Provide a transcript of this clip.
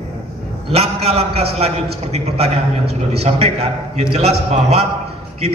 Langkah-langkah selanjutnya seperti pertanyaan yang sudah disampaikan, yang jelas bahwa kita